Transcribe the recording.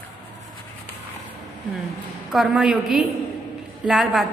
Karmayogi Lal.